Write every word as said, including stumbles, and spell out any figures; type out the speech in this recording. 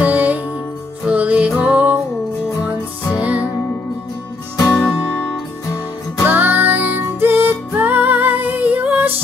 For the old one's sins. Blinded by your